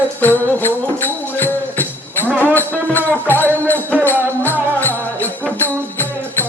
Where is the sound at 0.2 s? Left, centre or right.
Left.